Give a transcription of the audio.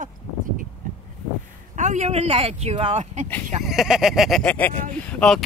Oh, you're a lad, you are. Oh,